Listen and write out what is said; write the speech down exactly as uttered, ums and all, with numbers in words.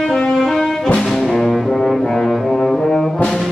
(no speech)